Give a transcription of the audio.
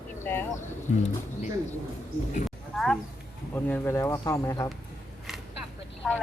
กินแล้ว โอนเงินไปแล้วว่าเข้าไหมครับ เข้า